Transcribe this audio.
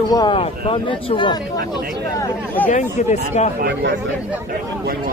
は、こんにちは。お元気ですか？